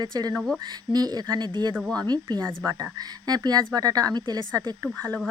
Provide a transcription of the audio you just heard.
চেড়ে নেবো, নিয়ে এখানে দিয়ে দেবো আমি পেঁয়াজ বাটা। হ্যাঁ, পেঁয়াজ বাটাটা আমি তেলের সাথে একটু ভালোভাবে।